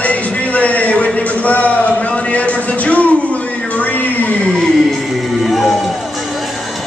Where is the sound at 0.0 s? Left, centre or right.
Left.